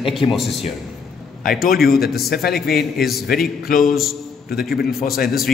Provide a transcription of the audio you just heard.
ecchymosis here. I told you that the cephalic vein is very close to the cubital fossa in this